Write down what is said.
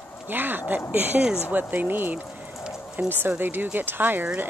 Yeah, that is what they need. And so they do get tired.